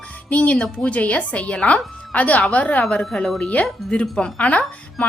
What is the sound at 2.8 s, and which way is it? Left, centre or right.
A woman's voice, centre.